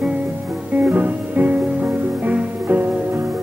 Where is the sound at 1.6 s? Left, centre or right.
Centre.